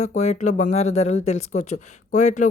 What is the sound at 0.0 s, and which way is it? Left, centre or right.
Speech, left.